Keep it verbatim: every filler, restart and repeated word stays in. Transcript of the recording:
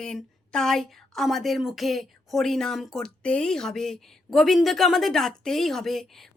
তাই আমাদের মুখে হরিনাম করতেই হবে, গোবিন্দকে আমাদের ডাকতেই হবে।